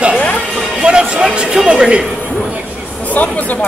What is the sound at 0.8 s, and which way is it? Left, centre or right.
Speech, centre.